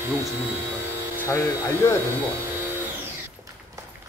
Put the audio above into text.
무용지물이니까 잘 알려야 되는 것 같아요.